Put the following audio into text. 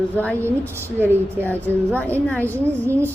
Var, yeni kişilere ihtiyacınız var. Enerjiniz yeni.